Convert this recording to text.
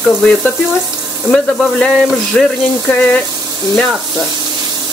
Вытопилось, мы добавляем жирненькое мясо.